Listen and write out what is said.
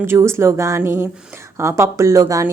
జ్యూస్లో కానీ పప్పుల్లో కానీ.